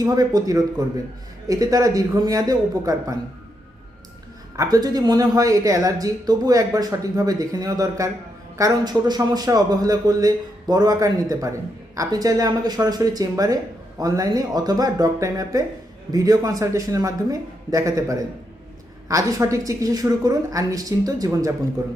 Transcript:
কীভাবে প্রতিরোধ করবেন, এতে তারা দীর্ঘমেয়াদে উপকার পান। আপনার যদি মনে হয় এটা অ্যালার্জি, তবুও একবার সঠিকভাবে দেখে নেওয়া দরকার, কারণ ছোট সমস্যা অবহেলা করলে বড় আকার নিতে পারে। আপনি চাইলে আমাকে সরাসরি চেম্বারে, অনলাইনে অথবা ডক টাইম অ্যাপে ভিডিও কনসালটেশনের মাধ্যমে দেখাতে পারেন। আজই সঠিক চিকিৎসা শুরু করুন আর নিশ্চিন্ত জীবনযাপন করুন।